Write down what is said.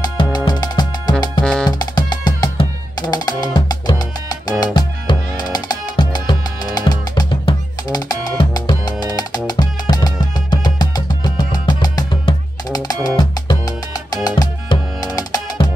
(no speech)